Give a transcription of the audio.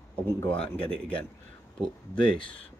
I wouldn't go out and get it again. But this